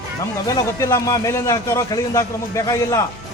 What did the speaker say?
ನಮ್ಗೆ ಅವೆಲ್ಲ ಗೊತ್ತಿಲ್ಲಮ್ಮ, ಮೇಲಿಂದ ಹಾಕ್ತಾರೋ ಕೆಳಗಿಂದ ಹಾಕ್ತಾರೋ ನಮಗೆ ಬೇಕಾಗಿಲ್ಲ.